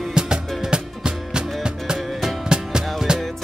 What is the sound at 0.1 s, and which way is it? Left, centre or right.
Music, centre.